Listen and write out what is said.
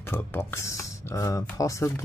Per box. Possibly.